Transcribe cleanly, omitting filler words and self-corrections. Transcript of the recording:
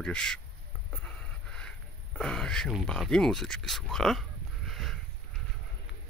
Młodzież się bawi, muzyczki słucha.